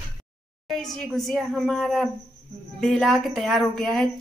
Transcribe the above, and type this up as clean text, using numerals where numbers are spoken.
ये गुजिया हमारा बेला के तैयार हो गया है।